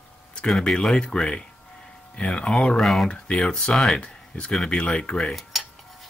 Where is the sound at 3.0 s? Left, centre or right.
Left.